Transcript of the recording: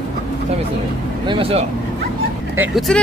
チャミスル飲みましょう。え、映れ。